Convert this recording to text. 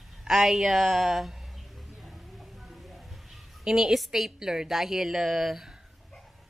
Ay ini-stapler dahil.